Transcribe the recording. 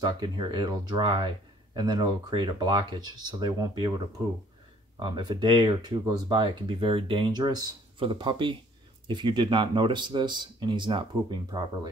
Stuck in here, it'll dry and then it'll create a blockage, so they won't be able to poo. If a day or two goes by, it can be very dangerous for the puppy if you did not notice this and he's not pooping properly.